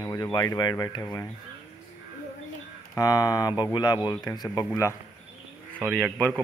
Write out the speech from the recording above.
वो जो white white बैठे हुए हैं, हाँ बगुला बोलते हैं उसे, बगुला। सॉरी, अकबर को।